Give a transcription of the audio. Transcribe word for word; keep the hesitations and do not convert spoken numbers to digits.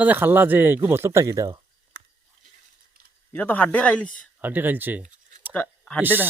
যে খাল্লা যে এগু মতলবটা কিটা? এটা তো হাড্ডি খাইলিস। হাড্ডি খাইলছে। হাড্ডি।